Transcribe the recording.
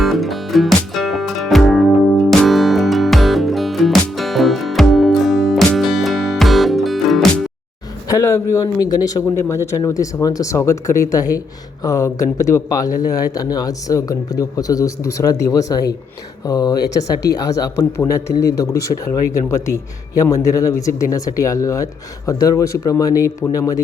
Hello everyone, मी गणेश अगुंडे माझ्या चॅनलवरती सर्वांचं स्वागत करीत आहे. गणपती बाप्पा आलेले आहेत आणि आज गणपती बाप्पाचा जो दुसरा दिवस आहे, याच्यासाठी आज आपण पुण्यातील दगडूशेठ हलवाई गणपती या मंदिराला व्हिजिट देण्यासाठी आलेलो आहोत. दरवर्षीप्रमाणे पुण्यामध्ये.